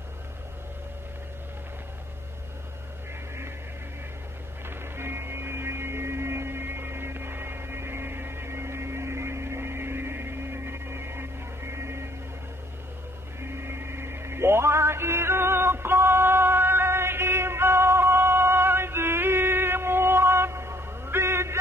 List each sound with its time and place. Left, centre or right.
4.6 s music: right
13.4 s music: right